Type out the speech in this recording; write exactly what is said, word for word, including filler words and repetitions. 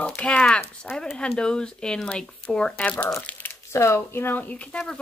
Caps. I haven't had those in like forever. So, you know, you can never go.